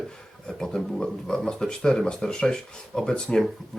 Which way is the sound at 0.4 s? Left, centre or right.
Centre.